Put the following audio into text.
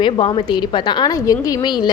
பாம்பை தேடி பார்த்தான். ஆனால் எங்கேயுமே இல்லை.